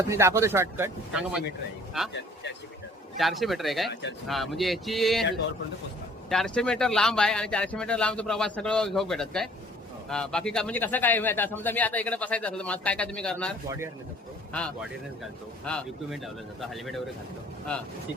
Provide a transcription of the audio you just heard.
मी दाखवतो शॉर्टकट सांगा मला. मीटर आहे. हा? 400 मीटर. 400 मीटर आहे काय? हा, 400. हा, म्हणजे याची त्या टॉवर पर्यंत पोहोचतात. 400 मीटर लांब आहे आणि 400 मीटर लांबचा प्रवास सगळं घेऊ भेटत काय? हा, बाकी काय म्हणजे कसं काय आता समजा मी आता इकडे बसायचं असेल तर मग काय काय तुम्ही करणार? बॉडी हार्नेस असतो. बॉडी हार्नेस घालतो. इक्विपमेंट लावलं जातं, हेल्मेट वगैरे घालतो.